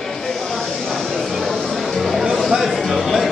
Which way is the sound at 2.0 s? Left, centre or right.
Centre.